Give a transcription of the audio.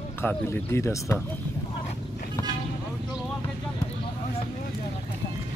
قابل دید استه.